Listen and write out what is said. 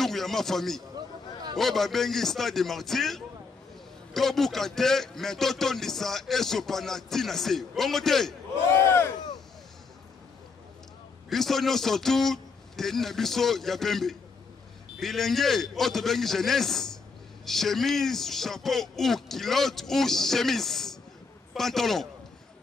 Ya ma famille oyo babengi Stade des Martyrs, tobuka te, me totondisa, esopana ntina se bongo te. Biso nyonso tu tenue na biso ya Pembe, bilenge oyo tobengi jeunesse, chemise, chapeau ou culotte ou chemise, pantalon.